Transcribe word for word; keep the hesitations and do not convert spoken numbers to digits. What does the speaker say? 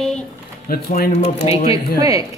Let's line them up all right Make it here. quick.